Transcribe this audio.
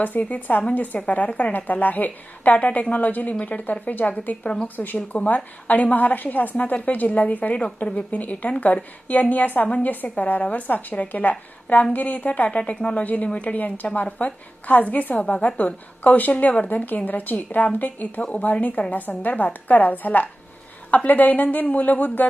उपस्थितीत सामंजस्य करार करण्यात आला आहे. टाटा टेक्नॉलॉजी लिमिटेडतर्फे जागतिक प्रमुख सुशील कुमार आणि महाराष्ट्र शासनातर्फे जिल्हाधिकारी डॉ विपिन इटनकर यांनी या सामंजस्य करारावर स्वाक्षऱ्या केल्या. रामगिरी इथं टाटा टेक्नॉलॉजी लिमिटेड यांच्यामार्फत खासगी सहभागातून कौशल्यवर्धन केंद्राची रामटेक इथं उभारणी करण्यासंदर्भात करार झाला. आपले दैनंदिन मूलभूत.